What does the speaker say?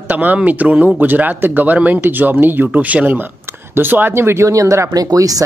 તમામ મિત્રોનું Gujarat government જોબની YouTube ચેનલમાં. દોસ્તો, આજની વિડીયોની અંદર આપણે કોઈ